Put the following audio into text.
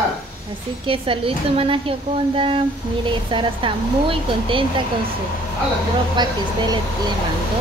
Así que saludito, hermana Gioconda. Mire, Sara está muy contenta con su ropa que usted le mandó.